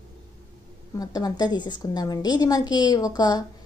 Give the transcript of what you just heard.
మొత్తం అంతా తీసేసుకుందామండి. ఇది మనకి ఒక